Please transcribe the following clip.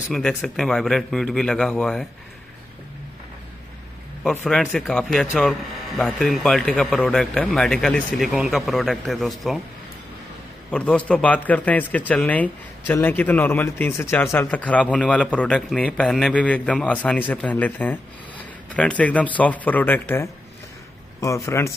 इसमें देख सकते हैं वाइब्रेट म्यूट भी लगा हुआ है। और फ्रेंड्स ये काफ़ी अच्छा और बेहतरीन क्वालिटी का प्रोडक्ट है, मेडिकली सिलिकॉन का प्रोडक्ट है दोस्तों। और दोस्तों बात करते हैं इसके चलने की, तो नॉर्मली 3 से 4 साल तक ख़राब होने वाला प्रोडक्ट नहीं है, पहनने में भी एकदम आसानी से पहन लेते हैं। फ्रेंड्स एकदम सॉफ्ट प्रोडक्ट है। और फ्रेंड्स।